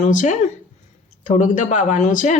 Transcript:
છે, થોડુંક દબાવવાનું છે.